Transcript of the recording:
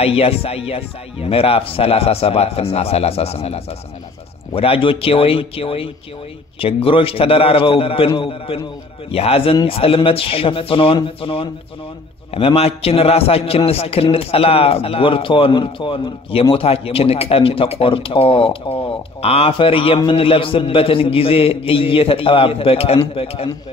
ኢሳይያስ ምዕራፍ 37 እና 38። ወዳጆቼ ሆይ፣ ችግሮች ተደራርበውብን፣ የሐዘን ጽልመት ሸፍኖን፣ ሕመማችን ራሳችንን እስክንጠላ ጎድቶን፣ የሞታችን ቀን ተቆርጦ አፈር የምንለብስበትን ጊዜ እየተጠባበቅን።